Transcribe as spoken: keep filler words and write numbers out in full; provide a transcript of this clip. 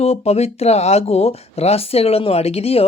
ಪವಿತ್ರ ಹಾಗೂ ರಹಸ್ಯಗಳನ್ನು ಅಡಗಿದೆಯೋ.